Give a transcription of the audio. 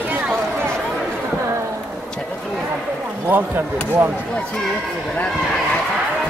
모항차인데, 모항차.